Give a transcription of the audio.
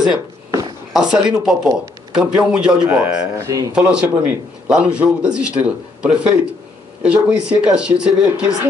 Exemplo, Acelino Popó, campeão mundial de boxe. Sim. Falou assim pra mim, lá no Jogo das Estrelas, prefeito, eu já conhecia Caxias, você veio aqui, eu disse,